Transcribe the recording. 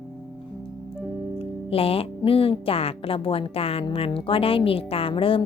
และเนื่องจากกระบวนการมันก็ได้มีการเริ่ม